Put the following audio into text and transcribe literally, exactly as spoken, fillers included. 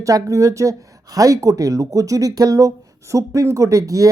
চাকরি হয়েছে। হাইকোর্টে লুকোচুরি খেললো, সুপ্রিম কোর্টে গিয়ে।